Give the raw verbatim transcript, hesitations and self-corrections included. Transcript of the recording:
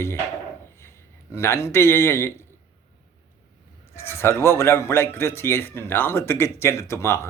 நன்றியை சர்வ வல்லமையுள்ள கிறிஸ்து இயேசுவின் நாமத்துக்கு செலுத்துமா.